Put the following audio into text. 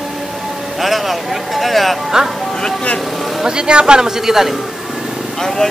Ada, Bang, masjid aja. Hah? Masjid. Masjidnya apa nih masjid kita nih?